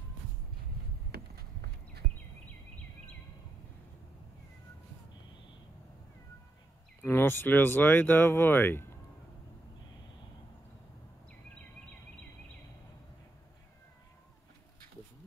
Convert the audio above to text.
Ну слезай давай.